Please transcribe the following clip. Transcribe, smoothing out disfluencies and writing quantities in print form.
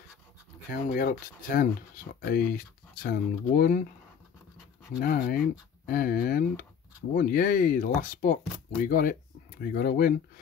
Can we add up to 10? So 8 and 1, 9 and 1. Yay, the last spot. We got it. We got a win.